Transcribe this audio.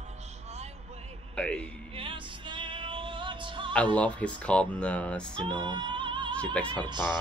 I love his calmness, you know. She takes her time.